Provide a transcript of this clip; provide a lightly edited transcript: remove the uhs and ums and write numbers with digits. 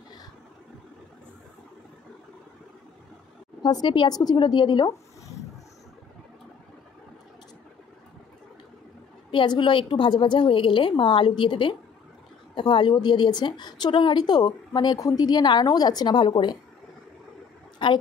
ফার্স্টে পেঁয়াজ কুচিগুলো দিয়ে দিল। পেঁয়াজগুলো একটু ভাজা ভাজা হয়ে গেলে মা আলু দিয়ে দেবে। দেখো আলুও দিয়ে দিয়েছে। ছোটো হাঁড়ি তো, মানে খুন্তি দিয়ে নাড়ানোও যাচ্ছে না ভালো করে। আর।